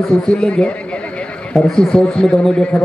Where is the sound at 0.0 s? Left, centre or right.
Centre.